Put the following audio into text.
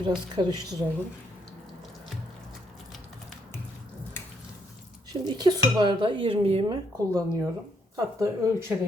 Biraz karıştıralım. Şimdi 2 su bardağı irmiğimi kullanıyorum. Hatta ölçerek.